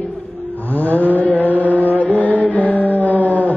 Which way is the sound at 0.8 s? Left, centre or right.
Left.